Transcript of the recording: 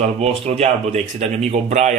Dal vostro Diablodex e dal mio amico Brian.